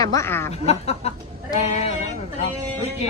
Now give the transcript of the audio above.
ำว่าอาบนะ ลิเก